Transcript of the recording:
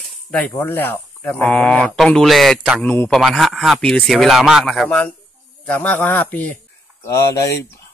ได้ผลแล้วเริ่ม อ๋อ ได้ผลแล้ว ต้องดูแลจากหนูประมาณ5 ปีหรือเสียเวลามากนะครับ ประมาณจากมากก็5 ปี ก็ได้